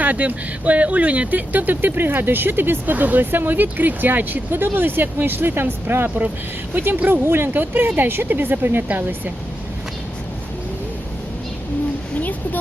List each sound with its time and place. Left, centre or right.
0.0 s speech: right